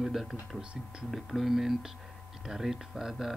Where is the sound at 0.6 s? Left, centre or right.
Centre.